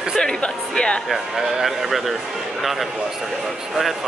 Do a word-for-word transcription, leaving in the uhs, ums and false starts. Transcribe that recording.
thirty bucks, yeah. Yeah, I, I'd, I'd rather not have lost thirty bucks. I had fun.